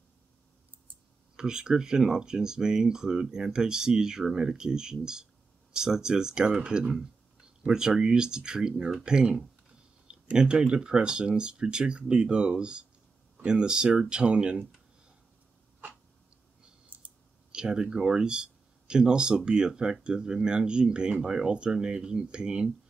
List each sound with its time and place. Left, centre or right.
1.3 s speech: centre
16.9 s clicking: right
17.5 s speech: centre